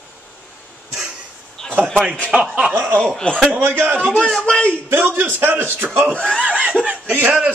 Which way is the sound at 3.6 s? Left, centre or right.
Right.